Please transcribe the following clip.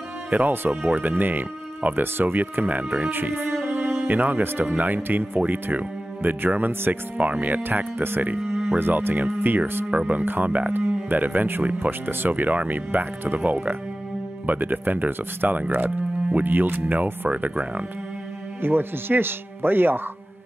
It also bore the name of the Soviet commander-in-chief. In August of 1942, the German Sixth Army attacked the city, resulting in fierce urban combat that eventually pushed the Soviet army back to the Volga. But the defenders of Stalingrad would yield no further ground. И вот здесь, в боях.